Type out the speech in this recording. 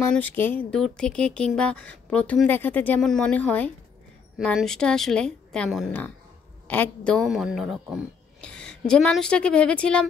মানুষকে দূর থেকে কিংবা প্রথম দেখাতে যেমন মনে হয়, মানুষটা আসলে তেমন না, একদম অন্যরকম। যে মানুষটাকে ভেবেছিলাম।